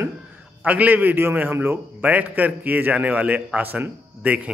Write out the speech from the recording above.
अगले वीडियो में हम लोग बैठकर किए जाने वाले आसन देखेंगे।